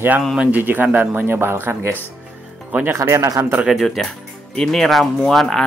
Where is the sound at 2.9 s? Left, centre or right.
Right.